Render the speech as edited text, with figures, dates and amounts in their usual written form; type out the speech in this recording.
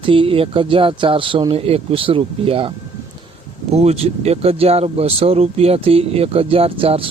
થી 1421 રૂપિયા. ભુજ 1200 રૂપિયાથી 1400.